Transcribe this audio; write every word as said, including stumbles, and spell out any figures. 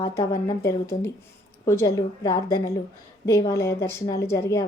వాతావరణం పెరుగుతుంది. పూజలు, ప్రార్థనలు, దేవాలయ దర్శనాలు జరిగే.